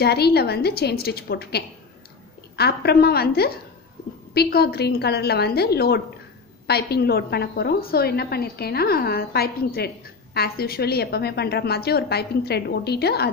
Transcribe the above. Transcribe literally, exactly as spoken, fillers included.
ஜரியில் வந்து chain stitch போட்டிருக்கேன். அப்புறமா வந்து பீகாக் க்ரீன் கலரில் வந்து load piping load பண்ண போகிறோம். ஸோ என்ன பண்ணியிருக்கேன்னா, piping thread as usually எப்போவுமே பண்ணுற மாதிரி ஒரு பைப்பிங் த்ரெட் ஒட்டிட்டு.